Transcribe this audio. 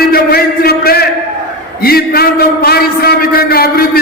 వహించినప్పుడే ఈ ప్రాంతం పారిశ్రామికంగా అభివృద్ధి.